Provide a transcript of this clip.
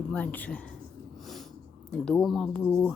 Менше дома було.